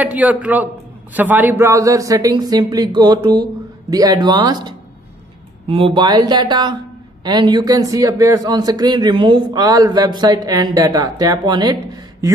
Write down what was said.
At your Safari browser settings, simply go to the advanced mobile data and you can see appears on screen remove all website and data. Tap on it.